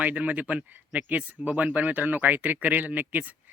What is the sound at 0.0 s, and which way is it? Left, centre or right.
A man's voice, right.